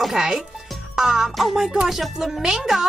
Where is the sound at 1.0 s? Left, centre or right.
Centre.